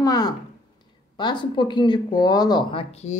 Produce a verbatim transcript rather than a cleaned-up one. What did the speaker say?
Uma, passa um pouquinho de cola, ó, aqui.